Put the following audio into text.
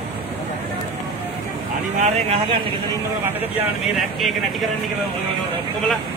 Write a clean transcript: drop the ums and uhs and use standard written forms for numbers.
අනිවාර්යෙන් අහගන්න ගෙදර ඉන්නකොට මතක තියාගන්න මේ රැක් එක නැති කරන්න කියලා ඔය ඔක්කොමලා.